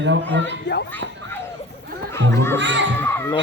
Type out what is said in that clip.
แล้ว โอ้โห